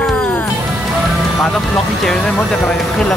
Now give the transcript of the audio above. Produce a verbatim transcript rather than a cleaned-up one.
ป๋าต้องล็อกพี่เจไว้นะมดจะกำลังจะขึ้นแล้ว